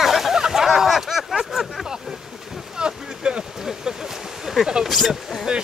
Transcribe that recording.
Ah putain.